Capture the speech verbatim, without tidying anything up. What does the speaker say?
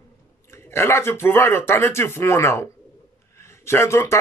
Ẹ láti provide alternative fún wọn náà. Ṣé ẹni tó ń ta.